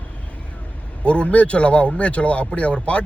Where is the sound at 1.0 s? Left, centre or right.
Left.